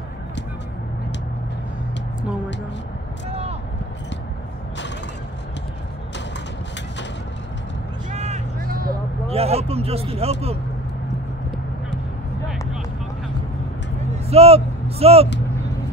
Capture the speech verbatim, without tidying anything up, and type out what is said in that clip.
Oh my god. Yeah, help him, Justin, help him. Sub, sub.